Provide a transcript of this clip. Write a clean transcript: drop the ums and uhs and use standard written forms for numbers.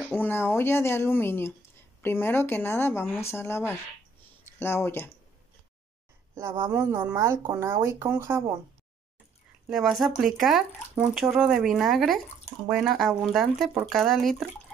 Una olla de aluminio. Primero que nada vamos a lavar la olla. Lavamos normal con agua y con jabón. Le vas a aplicar un chorro de vinagre, buena, abundante por cada litro.